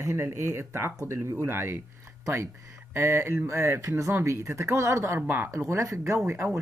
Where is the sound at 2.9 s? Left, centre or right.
Right.